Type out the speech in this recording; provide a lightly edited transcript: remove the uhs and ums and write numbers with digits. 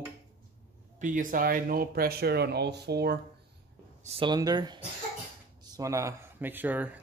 PSI, no pressure on all four cylinder. Just wanna make sure.